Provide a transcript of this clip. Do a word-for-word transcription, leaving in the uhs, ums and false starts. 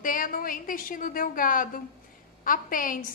Duodeno, intestino delgado, apêndice.